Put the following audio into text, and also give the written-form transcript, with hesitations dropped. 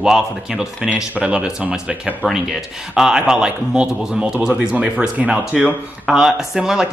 While for the candle to finish, but I loved it so much that I kept burning it. I bought like multiples and multiples of these when they first came out too. A similar like